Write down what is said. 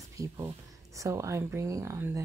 People, so I'm bringing on them.